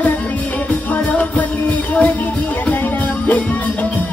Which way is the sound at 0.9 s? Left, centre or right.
Left.